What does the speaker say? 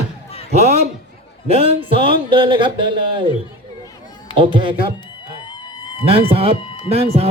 พร้อมหนึ่งสองเดินเลยครับเดินเลย โอเคครับ นางสาว